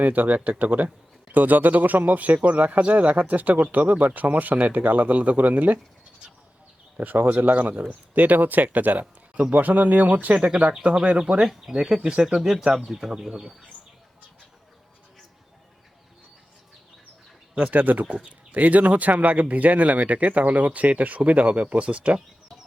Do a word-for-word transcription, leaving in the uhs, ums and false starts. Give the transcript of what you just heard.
নিতে হবে একটা একটা করে। তো যতটুকু সম্ভব শেকড় রাখা যায় রাখার চেষ্টা করতে হবে, বাট সমস্যা নেই, এটাকে আলাদা আলাদা করে নিলে এটা সহজে লাগানো যাবে। তো এটা হচ্ছে একটা চারা। তো বসানোর নিয়ম হচ্ছে এটাকে রাখতে হবে এর উপরে, রেখে কিছু একটা দিয়ে চাপ দিতে হবে এভাবে, জাস্ট এতটুকু। তো এই জন্য হচ্ছে আমরা আগে ভিজাই নিলাম এটাকে, তাহলে হচ্ছে এটা সুবিধা হবে প্রসেসটা।